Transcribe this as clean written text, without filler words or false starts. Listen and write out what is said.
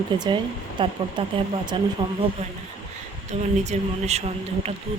ঢুকে যায়, তারপর তাকে আর বাঁচানো সম্ভব হয় না। তোমার নিজের মনের সন্দেহটা দূর।